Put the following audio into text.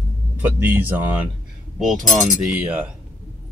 Put these on, bolt on the